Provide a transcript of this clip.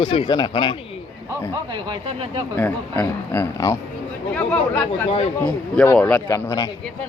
ซื้อกันนะพะนะ เขาก็ค่อยต้นนั้นเจ้า เออ เออ เออ เอา อย่าเว้ารัดกัน อย่าเว้ารัดกันพะนะ